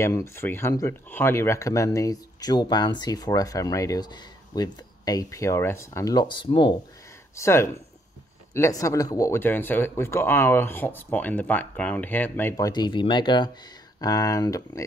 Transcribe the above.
AM300. Highly recommend these dual band C4FM radios with APRS and lots more. So let's have a look at what we're doing. So we've got our hotspot in the background here, made by DVMega, and